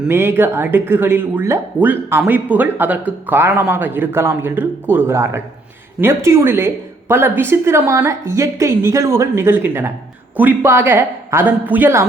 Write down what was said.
மேக அடுக்குகளில் உள்ள உள் அமைப்புகள் அதற்கு காரணமாக இருக்கலாம் என்று கூறுகிறார்கள். நெப்டியூனிலே பல விசித்திரமான இயற்கை நிகழ்வுகள் நிகழ்கின்றன. குறிப்பாக அதன் புயல்.